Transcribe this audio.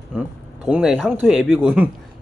응? 동네 향토 예비군.